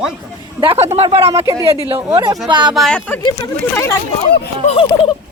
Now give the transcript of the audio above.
দেখো তোমার বর আমাকে দিয়ে দিল। ওরে বাবা, এত গিফট আমি কোথায় রাখবো?